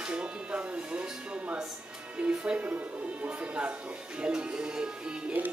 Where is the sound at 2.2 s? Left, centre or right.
Right.